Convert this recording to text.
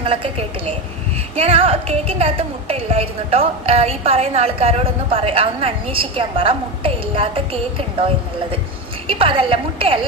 നിങ്ങളൊക്കെ കേട്ടില്ലേ? ഞാൻ ആ കേക്കിന്റെ അകത്ത് മുട്ട ഇല്ലായിരുന്നു കേട്ടോ. ഈ പറയുന്ന ആൾക്കാരോടൊന്ന് ഒന്ന് അന്വേഷിക്കാൻ പറ, മുട്ടയില്ലാത്ത കേക്ക് ഉണ്ടോ എന്നുള്ളത്. ഇപ്പൊ അതല്ല, മുട്ടയല്ല.